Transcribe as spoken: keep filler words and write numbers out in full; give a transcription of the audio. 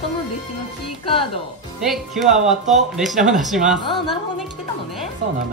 そのデッキのキーカードでキュアワとレシラム出します。ああ、なるほどね、来てたのね。そうなの。